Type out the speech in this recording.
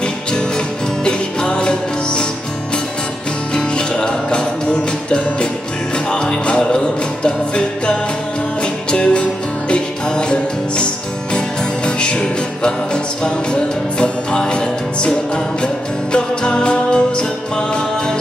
Tu ich alles. Ich trag auch munter den Mülleimer runter, für Gabi tu ich alles. Schön war das Wandern von einer zur anderen, doch tausendmal.